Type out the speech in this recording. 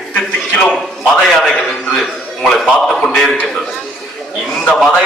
எட்டு திக்கிலும் மத யானைகள் என்று உங்களை பார்த்துக் கொண்டே இருக்கின்றன. இந்த மத